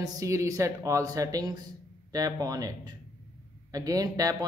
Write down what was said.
See reset all settings, tap on it. Again tap on.